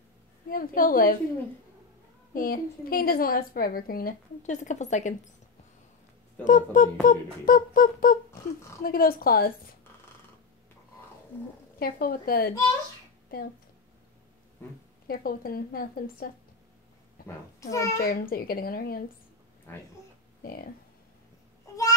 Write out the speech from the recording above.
Yeah, he'll live. Yeah, pain doesn't last forever, Karina. Just a couple seconds. Boop, Still not something you should do to people. Boop, boop, boop. Look at those claws. Careful with the mouth. Hmm? Careful with the mouth and stuff. Mouth. All the germs that you're getting on our hands. I am. Yeah.